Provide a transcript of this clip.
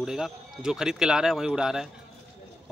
उड़ेगा, जो खरीद के ला रहा है वही उड़ा रहा है।